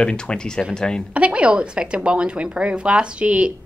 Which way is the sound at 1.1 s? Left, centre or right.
Right.